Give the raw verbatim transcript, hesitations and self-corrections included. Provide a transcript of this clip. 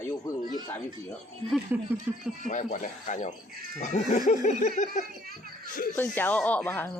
อายุเพิ่งยี่สิบสามยี่สิบสี่แล้ว ไม่กวดเนี่ยขาหยอก เพิ่งจะอ้อๆบ่ค่ะ